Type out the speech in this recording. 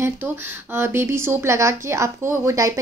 तो baby soap लगा के आपको वो डायपर।